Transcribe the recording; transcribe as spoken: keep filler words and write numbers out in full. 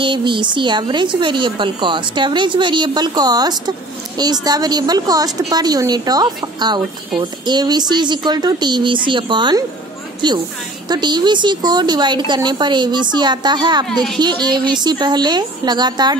A V C, average variable cost. Average variable cost is the variable cost per unit of output. A V C is equal to T V C upon Q. तो T V C को divide करने पर A V C आता है। आप देखिए, A V C पहले लगातार।